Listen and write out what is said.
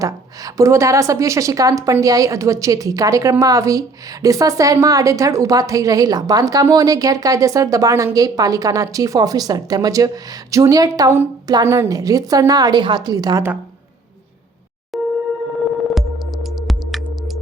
પૂર્વ ધારાસભ્ય શશિકાંત પંડ્યાએ અધવચ્ચેથી કાર્યક્રમમાં આવી ડીસા શહેરમાં આડેધડ ઊભા થઈ રહેલા બાંધકામો અને ગેરકાયદેસર દબાણ અંગે પાલિકાના ચીફ ઓફિસર તેમજ જુનિયર ટાઉન પ્લાનરને રીતસરના આડે હાથ લીધા હતા.